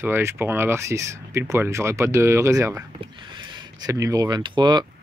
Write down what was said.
Ouais, je pourrais en avoir 6. Pile poil, j'aurai pas de réserve. C'est le numéro 23.